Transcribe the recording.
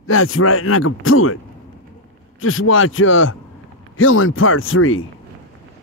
That's right, and I can prove it. Just watch Hillman Part 3.